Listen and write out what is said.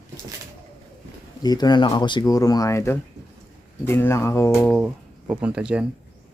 Dito na lang ako siguro mga idol. Hindi na lang ako pupunta dyan.